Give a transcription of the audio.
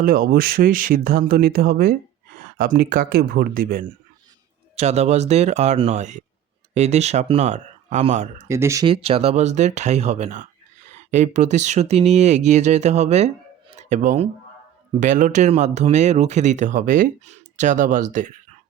তাহলে অবশ্যই সিদ্ধান্ত নিতে হবে আপনি কাকে ভোট দিবেন। চাঁদাবাজদের আর নয়। এদেশ আপনার, আমার। এদেশে চাঁদাবাজদের ঠাঁই হবে না। এই প্রতিশ্রুতি নিয়ে এগিয়ে যেতে হবে এবং ব্যালটের মাধ্যমে রুখে দিতে হবে চাঁদাবাজদের।